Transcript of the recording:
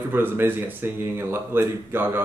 Cooper was amazing at singing, and Lady Gaga.